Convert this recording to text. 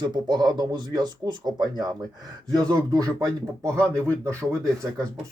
По поганому зв'язку з копанями. Зв'язок дуже поганий, видно, що ведеться якась.